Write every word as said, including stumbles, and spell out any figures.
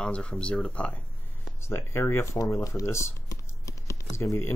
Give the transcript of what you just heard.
Are from zero to pi. So the area formula for this is going to be the